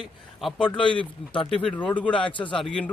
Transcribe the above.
అప్పట్లో ఇది 30 feet road కూడా యాక్సెస్ అడిగిండ్రు.